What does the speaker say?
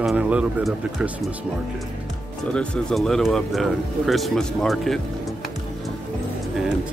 On a little bit of the Christmas market. So this is a little of the Christmas market. And